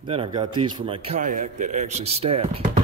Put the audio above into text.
Then I've got these for my kayak that actually stack.